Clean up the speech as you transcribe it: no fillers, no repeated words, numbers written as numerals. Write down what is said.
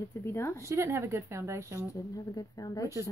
To be done. She didn't have a good foundation. She didn't have a good foundation. Which is